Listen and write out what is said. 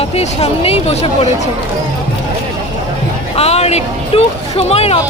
রথের সামনেই বসে পড়েছে। আর একটু সময়ের।